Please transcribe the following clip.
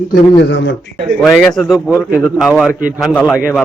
হয়ে গেছে দুপুর, কিন্তু তাও আর কি ঠান্ডা লাগে।